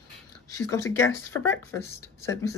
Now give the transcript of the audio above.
She's got a guest for breakfast, said Mrs.